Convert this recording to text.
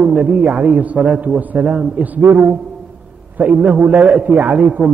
النبي عليه الصلاة والسلام: اصبروا فإنه لا يأتي عليكم.